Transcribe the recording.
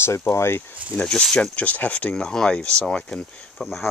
So by, you know, just hefting the hive, so I can put my